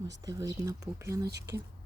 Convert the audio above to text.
Ось де видно пуп'яночки.